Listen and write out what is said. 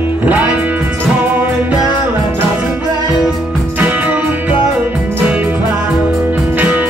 Life is pouring down like acid rain from a thunder cloud.